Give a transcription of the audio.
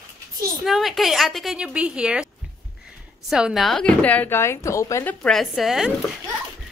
Snowman, kay ate, can you be here? So now they are going to open the present.